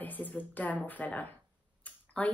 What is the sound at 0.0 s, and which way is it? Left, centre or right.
A woman's voice, left.